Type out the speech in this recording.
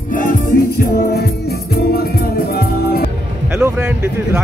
Hello friend, this is.